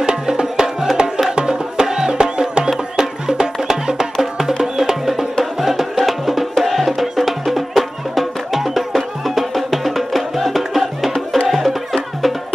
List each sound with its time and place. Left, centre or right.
0.0 s music: right; by 12.4 s centre